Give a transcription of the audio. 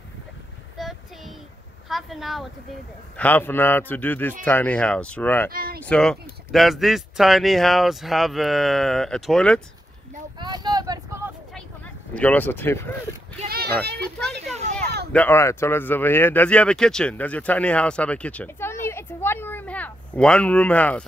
30, half an hour to do this. Half an hour to do this tiny house, right. So, does this tiny house have a toilet? Nope. No, but it's got lots of tape on it. It's got lots of tape. Yeah, All right. The toilet's over there. All right, toilet is over here. Does he have a kitchen? Does your tiny house have a kitchen? It's a one-room house. One room house.